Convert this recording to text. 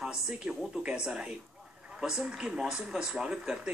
हास्य के हों तो कैसा रहे। बसंत के मौसम का स्वागत करते।